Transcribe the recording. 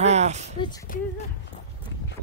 Half. Let's do the.